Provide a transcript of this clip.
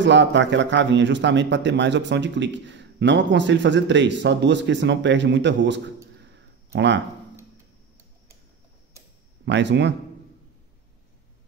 Lados, tá? Aquela cavinha, justamente para ter mais opção de clique. Não aconselho fazer três, só duas, porque senão perde muita rosca. Vamos lá. Mais uma.